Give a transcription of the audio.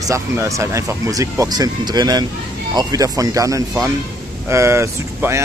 Sachen, da ist halt einfach Musikbox hinten drinnen. Auch wieder von Gun & Fun. Südbayern.